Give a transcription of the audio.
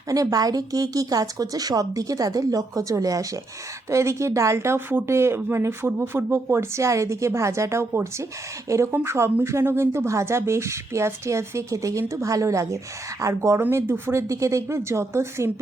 মানে বাইরে কে কী কাজ করছে সব দিকে তাদের লক্ষ্য চলে আসে। তো এদিকে ডালটাও ফুটে মানে ফুটবো ফুটবো করছে, আর এদিকে ভাজাটাও করছি। এরকম সব মিশানো কিন্তু ভাজা বেশ পেঁয়াজ টিয়াজ দিয়ে খেতে কিন্তু ভালো লাগে। আর গরমের দুপুরের দিকে দেখবে যত সিম্পল।